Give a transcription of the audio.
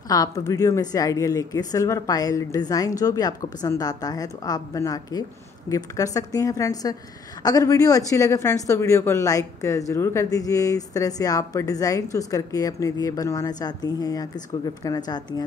आप वीडियो में से आइडिया लेके सिल्वर पायल डिज़ाइन जो भी आपको पसंद आता है तो आप बना के गिफ्ट कर सकती हैं फ्रेंड्स। अगर वीडियो अच्छी लगे फ्रेंड्स तो वीडियो को लाइक ज़रूर कर दीजिए। इस तरह से आप डिज़ाइन चूज़ करके अपने लिए बनवाना चाहती हैं या किसी को गिफ्ट करना चाहती हैं।